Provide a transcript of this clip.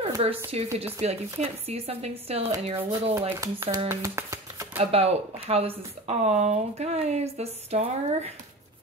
Reverse too could just be like you can't see something still and you're a little like concerned about how this is. Oh, guys, the star.